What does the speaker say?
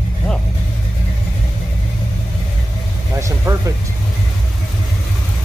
Oh, nice and perfect.